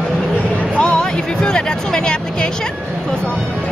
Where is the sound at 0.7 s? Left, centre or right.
Centre.